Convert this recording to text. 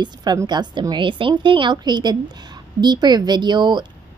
From customers. Same thing, I'll create a deeper video.